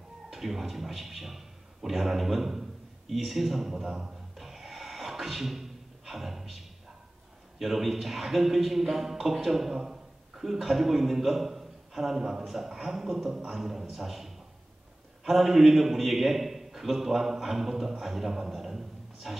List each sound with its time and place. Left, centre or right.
0.3 s a man's voice: centre
9.8 s a sound: centre
10.4 s a man's voice: centre